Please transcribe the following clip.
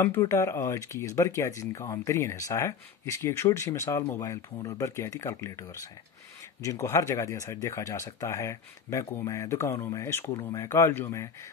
Computer आज की इस बरक़ियाती ज़िंदगी का अहम तरीन हिस्सा है। इसकी एक छोटी सी मिसाल मोबाइल फ़ोन और बरक़ियाती कैलकुलेटर्स हैं, जिनको हर जगह देखा जा सकता है, बैंकों में, दुकानों में, स्कूलों में, कॉलेजों में।